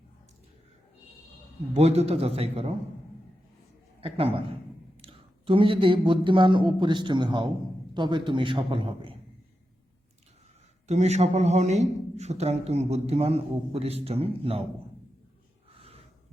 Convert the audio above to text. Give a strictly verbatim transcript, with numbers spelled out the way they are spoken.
বৈধতা যাচাই করো। এক নম্বর, তুমি যদি বুদ্ধিমান ও পরিশ্রমী হও তবে তুমি সফল হবে। তুমি সফল হওনি, সুতরাং তুমি বুদ্ধিমান ও পরিশ্রমী নও।